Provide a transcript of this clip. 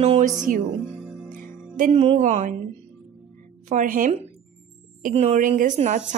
Ignores you, then move on. For him, ignoring is not